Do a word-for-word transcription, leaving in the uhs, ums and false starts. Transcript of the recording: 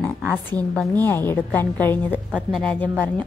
ആ സീൻ ഭംഗിയായി എടുക്കാൻ കഴിഞ്ഞത്, പത്മരാജൻ പറഞ്ഞു.